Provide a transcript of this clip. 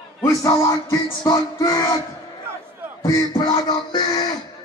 We saw one Kingston great. People are not me.